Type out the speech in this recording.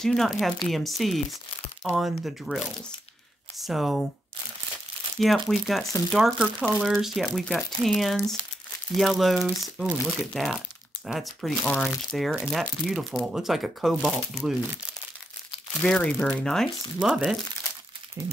Do not have DMCs on the drills. So, yeah, we've got some darker colors. Yeah, we've got tans, yellows. Oh, look at that. That's pretty orange there. And that beautiful. It looks like a cobalt blue. Very, very nice. Love it. Okay,